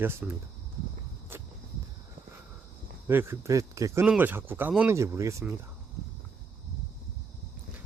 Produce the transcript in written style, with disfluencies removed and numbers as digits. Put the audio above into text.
였습니다. 왜 이렇게 끄는 걸 자꾸 까먹는지 모르겠습니다.